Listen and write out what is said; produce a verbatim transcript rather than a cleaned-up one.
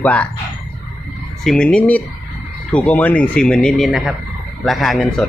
กว่า สี่หมื่นนิดๆ ถูกกว่ามือหนึ่งสี่หมื่นนิดๆนะครับ ราคาเงินสด